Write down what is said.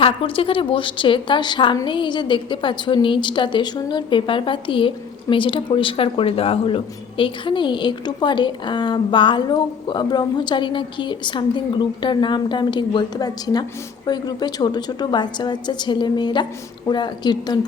ঠাকুর যেখানে বসছে তার সামনেই এই যে দেখতে পাচ্ছ নিচটাতে সুন্দর পেপার পাতিয়ে মেঝেটা পরিষ্কার করে দেওয়া হলো। এইখানেই একটু পরে বালক ব্রহ্মচারী না কি সামথিং গ্রুপটার নামটা আমি ঠিক বলতে পারছি না, ওই গ্রুপে ছোট ছোট বাচ্চা বাচ্চা ছেলে মেয়েরা ওরা কীর্তন।